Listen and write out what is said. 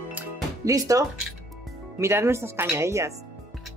Listo. Mirad nuestras cañadillas.